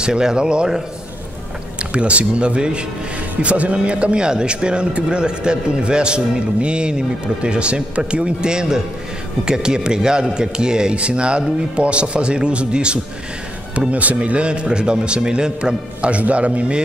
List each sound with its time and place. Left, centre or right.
0.0 s a man's voice: centre